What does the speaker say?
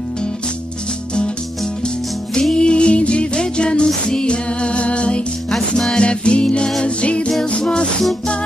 Vinde, vede, anunciai as maravilhas de Deus vosso Pai.